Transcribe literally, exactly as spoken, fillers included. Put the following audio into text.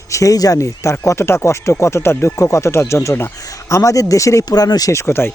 সেই জানে তার কতটা কষ্ট, কতটা দুঃখ, কতটা যন্ত্রণা। আমাদের দেশের এই পুরানো শেষ কোথায়?